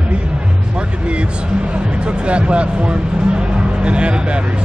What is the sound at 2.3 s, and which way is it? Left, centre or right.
Speech, right.